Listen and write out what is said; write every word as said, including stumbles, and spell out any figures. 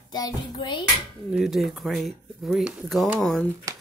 Did I do great? You did great. Re- go on.